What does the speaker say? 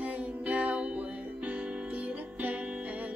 Hang out with Peter Pan.